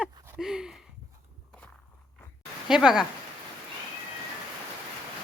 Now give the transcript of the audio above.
हे बघा.